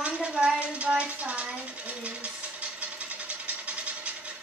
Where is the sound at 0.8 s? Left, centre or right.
Right.